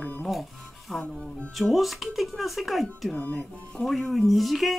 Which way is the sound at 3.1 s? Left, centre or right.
Left.